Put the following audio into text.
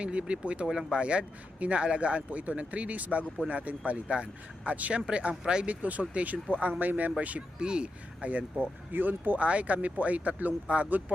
Libre po ito, walang bayad. Inaalagaan po ito ng 3 days bago po natin palitan. At syempre, ang private consultation po ang may membership fee. Ayan po. Yun po ay kami po ay tatlong good for